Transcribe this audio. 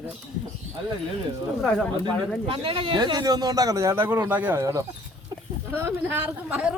ചേച്ചി ഇനി ഒന്നും ഉണ്ടാക്കണ്ട, ചേട്ടാ കൂടെ ഉണ്ടാക്കിയാ മതി കേട്ടോ. പിന്നെ ആർക്കും വയറ്.